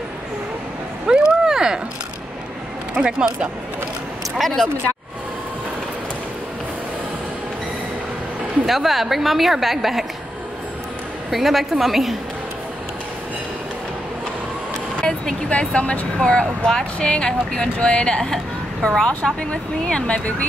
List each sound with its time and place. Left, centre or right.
1.0 s vehicle: centre
2.9 s speech: centre
4.4 s a woman's voice: centre
8.6 s a woman's voice: centre
11.2 s a woman's voice: centre
15.0 s vehicle: centre
15.7 s a woman's voice: left